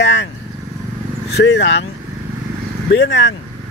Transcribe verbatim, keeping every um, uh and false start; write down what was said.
Gan, suy thận, biếng ăn.